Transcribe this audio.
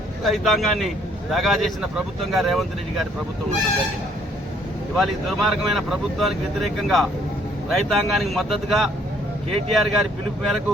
రైతాంగాన్ని దగా చేసిన ప్రభుత్వంగా రేవంత్ రెడ్డి గారి ప్రభుత్వం ఉండటం జరిగింది. ఇవాళ ఈ దుర్మార్గమైన ప్రభుత్వానికి వ్యతిరేకంగా రైతాంగానికి మద్దతుగా కేటీఆర్ గారి పిలుపు మేరకు.